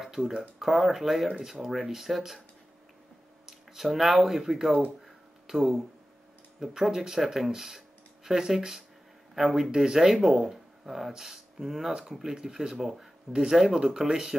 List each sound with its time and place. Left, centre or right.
0.0 s speech: centre
3.4 s speech: centre
5.0 s a sound: centre
6.8 s speech: centre
13.3 s speech: right
13.6 s speech: centre